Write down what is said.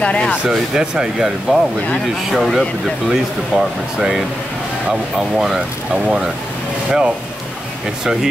Got out. And so that's how he got involved with it. He just showed up at the police department saying, I wanna help. And so he